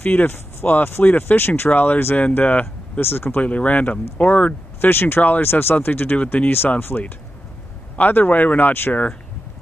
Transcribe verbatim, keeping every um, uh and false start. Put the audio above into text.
Fleet of, uh, fleet of fishing trawlers, and uh, this is completely random. Or fishing trawlers have something to do with the Nissan fleet. Either way, we're not sure.